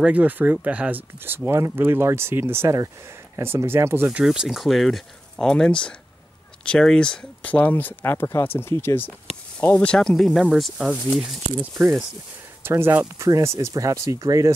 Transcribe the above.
Regular fruit, but has just one really large seed in the center. And some examples of drupes include almonds, cherries, plums, apricots, and peaches, all of which happen to be members of the genus Prunus. Turns out Prunus is perhaps the greatest